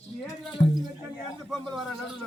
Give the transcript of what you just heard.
ஏரி வேலை வச்சு வச்சாங்க, எந்த பொம்பளை வர நடுவுல.